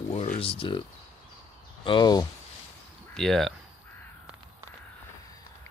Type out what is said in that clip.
Where's the... Oh, yeah.